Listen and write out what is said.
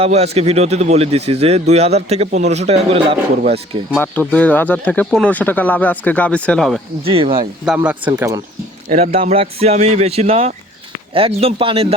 আজকে ভিডিওতে তো বলে দিছি যে 2000 থেকে 1500 টাকা করে লাভ করবো আজকে। মাত্র 2000 থেকে 1500 টাকা লাভে আজকে গাভী সেল হবে। জি ভাই। দাম রাখছেন কেমন? এটার দাম রাখছি আমি বেশি না, একদম পানির দাম।